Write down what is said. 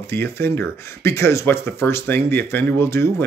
The offender. Because what's the first thing the offender will do when